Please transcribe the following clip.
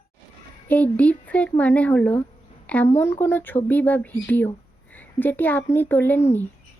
এই ডিপফেক মানে হলো এমন কোনো ছবি বা ভিডিও যেটি আপনি তোলেননি।